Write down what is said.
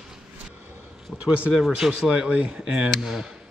We'll twist it ever so slightly and